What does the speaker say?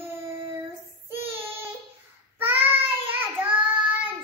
You see by a dawn.